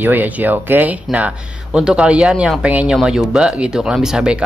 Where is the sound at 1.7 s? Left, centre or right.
Centre.